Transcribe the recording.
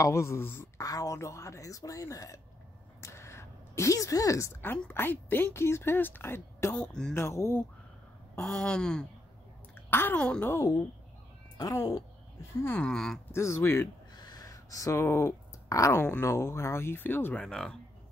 I don't know how to explain that. He's pissed. I think he's pissed. I don't know. I don't know. This is weird. So, I don't know how he feels right now.